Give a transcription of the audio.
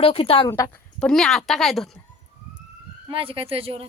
खिता आणून टाक, पण मी आता काय धुत नाही. माझे काय तुझ्या जेवण.